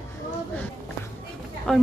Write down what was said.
और।